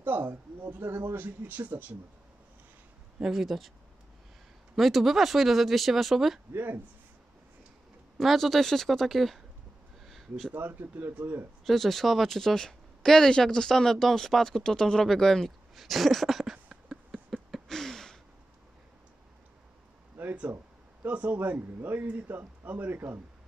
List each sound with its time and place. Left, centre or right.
0.0 s speech: right
3.2 s speech: centre
4.7 s speech: centre
6.5 s speech: right
8.2 s speech: centre
10.0 s a sound: centre
10.5 s speech: right
11.6 s speech: centre
15.7 s speech: centre
17.6 s gasp: centre
20.2 s a sound: right
21.0 s speech: right
21.4 s speech: right